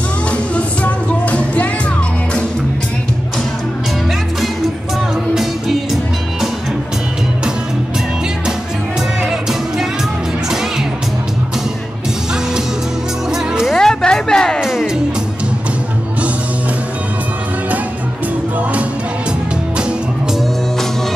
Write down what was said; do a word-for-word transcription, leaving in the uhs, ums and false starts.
The sun goes down. That's when the fun begins. Hitch your wagon down the track. Up to the roadhouse. Yeah, baby!